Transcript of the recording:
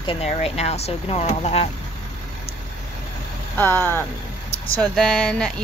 In there right now, so ignore all that. So then